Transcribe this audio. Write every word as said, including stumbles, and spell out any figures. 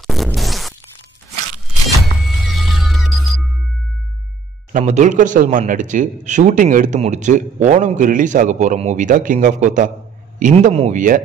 நம்ம துல்கர் சல்மான் நடிச்சு ஷூட்டிங் எடுத்து முடிச்சு ஓணம்க்கு ரிலீஸ் ஆக போகிற மூவி தான் கிங் ஆஃப் கோத்தா. இந்த மூவியை